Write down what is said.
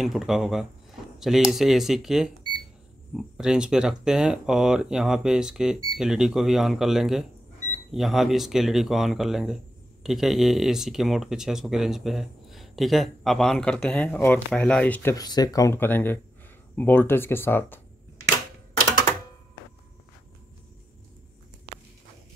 Input का होगा। चलिए इसे एसी के रेंज पे रखते हैं और यहाँ पे इसके एलईडी को भी ऑन कर लेंगे, यहाँ भी इसके एलईडी को ऑन कर लेंगे। ठीक है, ये एसी के मोड पे 600 के रेंज पे है। ठीक है, अब ऑन करते हैं और पहला स्टेप से काउंट करेंगे वोल्टेज के साथ।